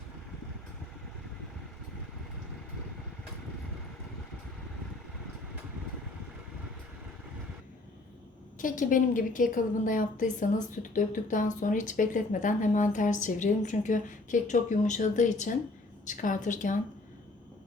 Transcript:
Keki benim gibi kek kalıbında yaptıysanız sütü döktükten sonra hiç bekletmeden hemen ters çevirelim. Çünkü kek çok yumuşadığı için çıkartırken